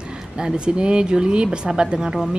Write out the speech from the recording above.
Nah, di sini Julie bersahabat dengan Romi.